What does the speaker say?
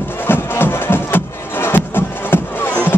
(no speech)